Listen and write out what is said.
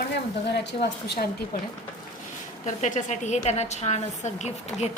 काय म्हणतो, घराची वास्तुशांती पण आहे, तर त्याच्यासाठी हे त्यांना छान असं गिफ्ट घेतलं.